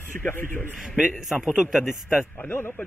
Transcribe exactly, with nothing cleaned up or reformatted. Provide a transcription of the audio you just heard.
Super futuriste. Mais c'est un proto que t'as décidé. Ah non, non, pas.